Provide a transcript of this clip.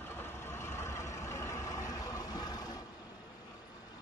(no speech)